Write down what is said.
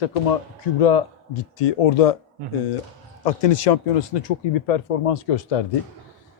Takıma Kübra gitti. Orada Akdeniz Şampiyonası'nda çok iyi bir performans gösterdi.